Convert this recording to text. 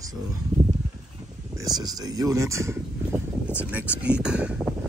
So this is the unit. It's a Nexpeak.